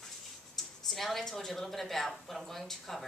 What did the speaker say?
So now that I've told you a little bit about what I'm going to cover,